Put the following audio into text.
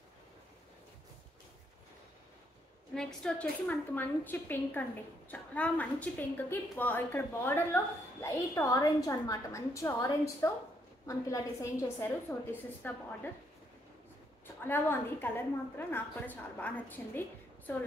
Next వచ్చేసి మనకి మంచి పింక్ అండి, చాలా మంచి పింక్కి ఇక్కడ బార్డర్లో లైట్ ఆరెంజ్ అనమాట. మంచి ఆరెంజ్తో మనకి ఇలా డిజైన్ చేశారు. So this is the border. చాలా బాగుంది ఈ కలర్ మాత్రం, నాకు కూడా చాలా బాగా నచ్చింది. సో.